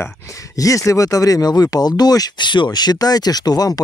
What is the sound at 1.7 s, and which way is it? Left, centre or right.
Speech, left.